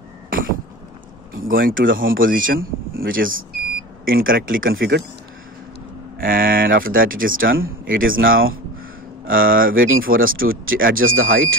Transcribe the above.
Going to the home position, which is incorrectly configured, and after that it is done. It is now waiting for us to adjust the height.